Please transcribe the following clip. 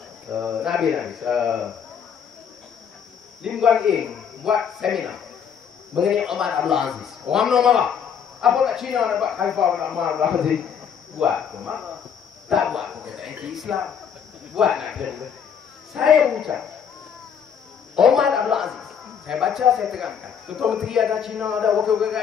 Nabi Lim Guan Eng buat seminar mengenai Omar Abdul Aziz. Orang UMNO marah. Apa nak Cina nak buat Khalifah Omar Abdul Aziz? Buat pun marah. Tak buat pun kata anti-Islam. Buat nak kena. Saya berucap Omar Abdul Aziz. Saya baca, saya terangkan. Ketua Menteri ada, Cina ada, wakil-wakil.